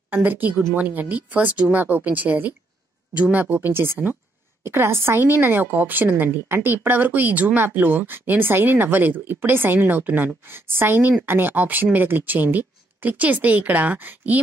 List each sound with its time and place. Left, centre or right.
0.1 s a woman's voice: right